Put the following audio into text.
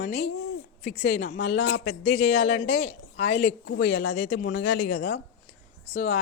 అని ఫిక్స్ అయినా. మళ్ళీ పెద్ద చేయాలంటే ఆయిల్ ఎక్కువ పోయాలి, అదైతే మునగాలి కదా. సో.